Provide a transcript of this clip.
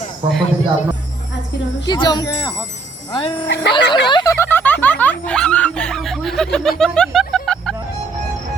পক্ষ থেকে আপনার আজকের কি জম। অনুষ্ঠান।